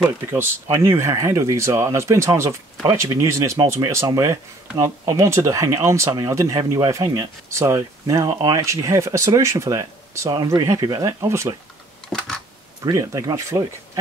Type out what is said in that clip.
Fluke, because I knew how handy these are, and there's been times I've actually been using this multimeter somewhere and I wanted to hang it on something, I didn't have any way of hanging it. So now I actually have a solution for that. So I'm really happy about that, obviously. Brilliant, thank you much, Fluke.